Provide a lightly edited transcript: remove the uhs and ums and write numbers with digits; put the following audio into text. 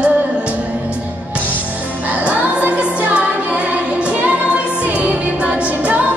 My love's like a star, yeah, you can't always see me, but you know.